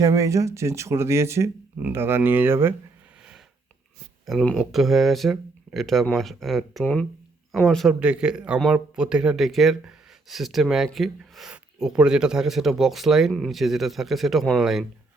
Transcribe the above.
আমি এই যে চেঞ্জ করে দিয়েছি, দাদা নিয়ে যাবে, একদম ওকে হয়ে গেছে। এটা টোন আমার সব ডেকে, আমার প্রত্যেকটা ডেকের সিস্টেম একই। উপরে যেটা থাকে সেটা বক্স লাইন, নিচে যেটা থাকে সেটা হর্ন লাইন।